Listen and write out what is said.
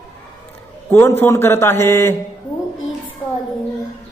कोण फोन करत आहे? Who is calling?